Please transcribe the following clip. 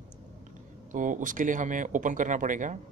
तो उसके लिए हमें ओपन करना पड़ेगा।